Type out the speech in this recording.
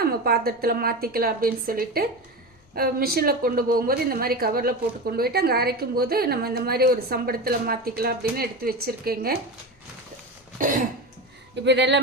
நம்ம பாத்திரத்தில் மாற்றிக்கலாம் அப்படின்னு சொல்லிட்டு மிஷினில் கொண்டு போகும்போது இந்த மாதிரி கவரில் போட்டு கொண்டு போயிட்டு அங்கே அரைக்கும் போது நம்ம இந்த மாதிரி ஒரு சம்படத்தில் மாற்றிக்கலாம் அப்படின்னு எடுத்து வச்சுருக்கேங்க. இப்போ இதெல்லாம்.